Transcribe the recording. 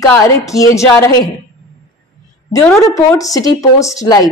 कार्य किए जा रहे हैं। Bureau report, city post live.